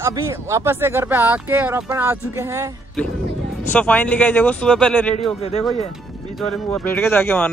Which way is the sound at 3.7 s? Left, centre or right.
Centre.